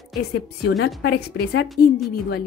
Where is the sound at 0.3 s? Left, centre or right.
Left.